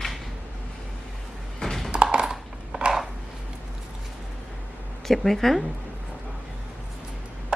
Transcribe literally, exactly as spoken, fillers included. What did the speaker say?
เจ็บไหมคะ?